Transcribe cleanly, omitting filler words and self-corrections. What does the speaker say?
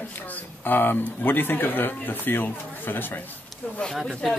What do you think of the field for this race? The field.